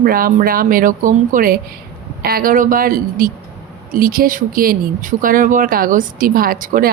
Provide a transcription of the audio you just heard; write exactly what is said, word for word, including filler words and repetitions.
রাম রাম এরকম করে এগারো বার লিখে শুকিয়ে নিন। শুকানোর পর কাগজটি ভাঁজ করে।